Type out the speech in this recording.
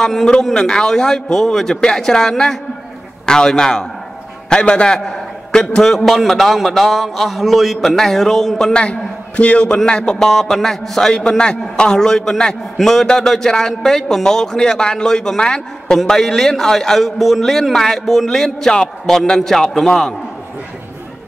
មរុំនឹងឲ្យហើយ ព្រោះវាជាពាក់ច្រើនណាស់ ឲ្យមកហើយ។ បើថាគិតធ្វើប៉ុនម្ដងម្ដង អស់លុយប៉ុណ្ណេះ រោងប៉ុណ្ណេះ ភ្ញៀវប៉ុណ្ណេះ បបប៉ុណ្ណេះ ស្អីប៉ុណ្ណេះ អស់លុយប៉ុណ្ណេះ មើលទៅដូចច្រើនពេក ប្រមូលគ្នាបានលុយប្រមាណ8លាន ឲ្យឪ4លាន ម៉ែ4លាន ចប់ប៉ុននឹងចប់ទៅហ្មង។